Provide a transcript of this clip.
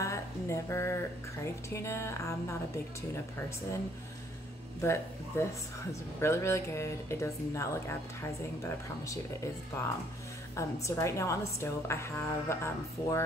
I never crave tuna. I'm not a big tuna person, but this was really, really good. It does not look appetizing, but I promise you it is bomb. So right now on the stove, I have 4